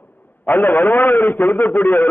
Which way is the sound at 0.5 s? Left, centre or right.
Left.